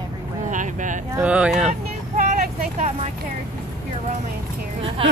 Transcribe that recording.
Everywhere. I bet. You know, Oh, yeah. Have new products. They thought my carriage was pure romance carriage.